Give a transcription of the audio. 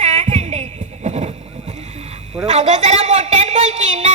थंडे. अगं जरा मोठ्यान बोल की.